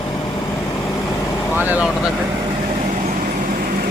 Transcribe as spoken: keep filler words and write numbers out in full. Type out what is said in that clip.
పాలు ఎలా ఉంటుందండి.